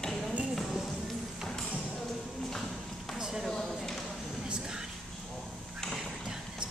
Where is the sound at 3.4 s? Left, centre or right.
Centre.